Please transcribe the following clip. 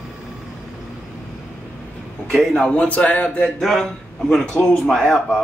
Okay, now once I have that done, I'm going to close my app out.